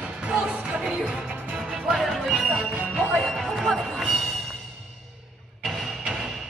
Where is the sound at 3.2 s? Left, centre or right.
Centre.